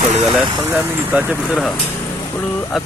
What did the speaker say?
सगळें जाल्यार सगळें आमी युथाच्या भितर आहा. पूण आतां.